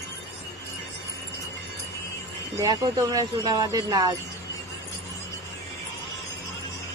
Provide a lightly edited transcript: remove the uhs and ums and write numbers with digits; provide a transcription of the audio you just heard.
দেখো তোমরা শুনে আমাদের নাচ।